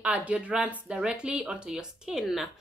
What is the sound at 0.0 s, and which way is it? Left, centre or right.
Speech, right.